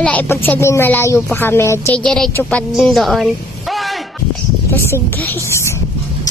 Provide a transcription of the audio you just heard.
Wala, ipagsabihin malayo pa kami. Didiretso pa din doon. Kasi guys.